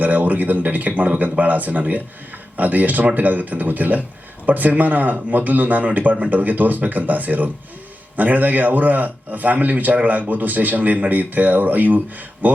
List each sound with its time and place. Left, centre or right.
0.0 s a man's voice: right